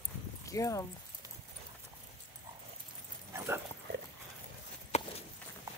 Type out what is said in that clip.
Get him.